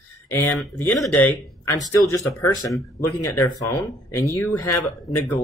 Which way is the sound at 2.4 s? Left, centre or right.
Centre.